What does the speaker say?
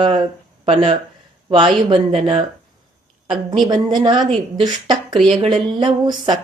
ವಾಯುಬಂಧನ, ಅಗ್ನಿಬಂಧನಾದಿ ದುಷ್ಟಕ್ರಿಯೆಗಳೆಲ್ಲವೂ.